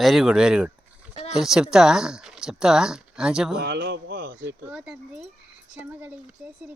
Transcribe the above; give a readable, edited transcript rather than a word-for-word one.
Very good, very good. తెలుసు, చెప్తావా? చెప్తావా? చెప్పు. ఓ తండ్రి, క్షమ కలిగితే సిరి.